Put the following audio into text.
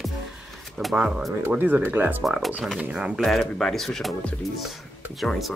The bottle, I mean, well, these are the glass bottles. I mean, I'm glad everybody's switching over to these joints.